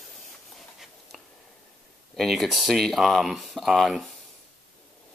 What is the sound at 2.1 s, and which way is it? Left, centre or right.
Speech, centre.